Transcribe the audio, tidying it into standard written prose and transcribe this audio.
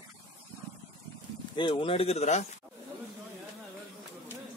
ஏய் உன்னை எடுக்கிறதுடா.